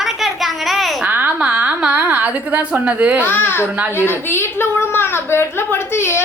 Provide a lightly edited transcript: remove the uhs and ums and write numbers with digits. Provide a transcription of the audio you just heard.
கணக்கு இருக்காங்கடே. ஆமா ஆமா, அதுக்கு தான் சொன்னது. இன்னைக்கு ஒரு நாள் இரு. வீட்டுல விடுமா, நான் பெட்ல படுத்து.